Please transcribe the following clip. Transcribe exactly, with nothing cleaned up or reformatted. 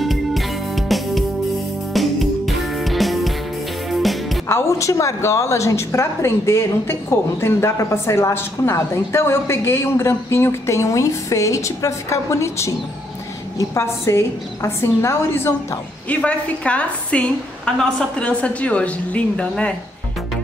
A última argola, gente, pra prender, não tem como, não tem, não dá pra passar elástico nada. Então, eu peguei um grampinho que tem um enfeite pra ficar bonitinho. E passei assim na horizontal. E vai ficar assim a nossa trança de hoje. Linda, né?